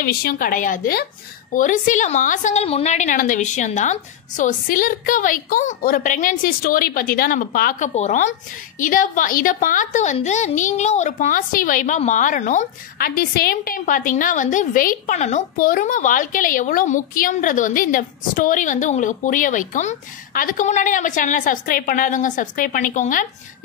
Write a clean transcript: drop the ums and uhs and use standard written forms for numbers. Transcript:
விஷயம் கிடையாது, ஒரு சில மாசங்கள் முன்னாடி நடந்த விஷயம்தான். ஸோ சிலிர்க்க வைக்கும் ஒரு ப்ரெக்னென்சி ஸ்டோரி பற்றி தான் நம்ம பார்க்க போகிறோம். இதை பார்த்து வந்து நீங்களும் ஒரு பாசிட்டிவ் வைபாக மாறணும். At the same time பார்த்தீங்கன்னா வந்து வெயிட் பண்ணணும். பொறுமை வாழ்க்கையில் எவ்வளோ முக்கியன்றது வந்து இந்த ஸ்டோரி வந்து உங்களுக்கு புரிய வைக்கும். அதுக்கு முன்னாடி நம்ம சேனலை சப்ஸ்கிரைப் பண்ணாதவங்க சப்ஸ்கிரைப் பண்ணிக்கோங்க.